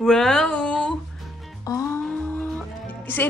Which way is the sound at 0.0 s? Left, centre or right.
Centre.